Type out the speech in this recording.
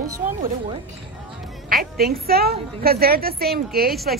This one, would it work? I think so, because they're the same gauge, like.